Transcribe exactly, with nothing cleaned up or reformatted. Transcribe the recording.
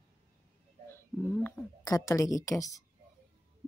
Hmm, gatel iki, guys.